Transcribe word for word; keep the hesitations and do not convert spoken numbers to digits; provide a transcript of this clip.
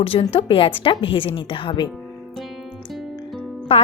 পর্যন্ত পেঁয়াজটা ভেজে নিতে হবে।